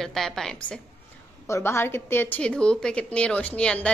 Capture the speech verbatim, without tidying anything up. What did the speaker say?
गिरता है पाइप से। और बाहर कितनी अच्छी धूप है, कितनी रोशनी है अंदर।